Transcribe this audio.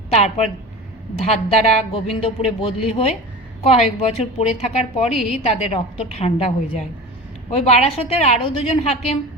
তারপর ধারদারা গোবিন্দপুরে বদলি হয়ে কয়েক বছর পড়ে থাকার পরই তাদের রক্ত ঠান্ডা হয়ে যায়। ওই বারাসতের আরও দুজন হাকিম।